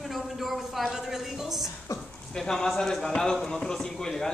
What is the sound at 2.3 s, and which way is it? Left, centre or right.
Speech, centre.